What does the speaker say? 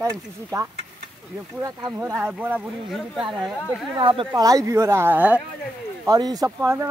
NCC का ये पूरा काम हो रहा है, बोरा बुरी भी बिता रहे हैं। देखिए वहाँ पे पढ़ाई भी हो रहा है और ये सब पढ़ने।